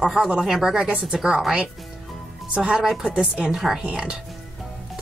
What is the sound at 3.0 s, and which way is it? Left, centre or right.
Speech, right.